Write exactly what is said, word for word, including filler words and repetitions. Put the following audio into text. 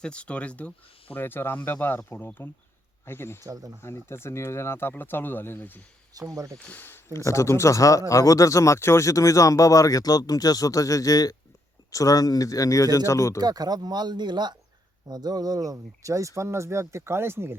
तेच स्टोरेज देऊ. पुढे याच्यावर आंब्या बहार फोडू आपण, आहे की नाही? चालतं ना. आणि त्याचं नियोजन आता आपलं चालू झालेलं आहे. शंभर टक्के. तुम्ही सांगता आता तुमचा हा तसं करणार आहे. अगोदरचा मागच्या वर्षी तुम्ही जो आंबा बार घेतला होता, तुमच्या स्वतःचे जे चुरा नि- नियोजन चालू होतं, इतका खराब माल निघाला, जवळजवळ चाळीस पन्नास बॅग ते काळेच निघाले.